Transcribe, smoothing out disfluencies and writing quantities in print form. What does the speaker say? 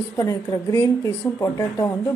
Use பண்ணியிருக்கிற green பீஸும் potato வந்து.